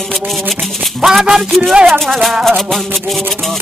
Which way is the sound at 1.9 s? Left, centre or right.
Centre.